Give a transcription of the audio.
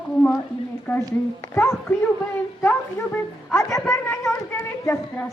Кума, і не кажи, так любив, так любив, а тепер на нього ж дивиться страшно.